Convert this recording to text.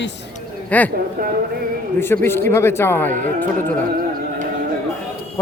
হ্যাঁ, 220 কিভাবে চাওয়া হয় এই ছোট জোড়া?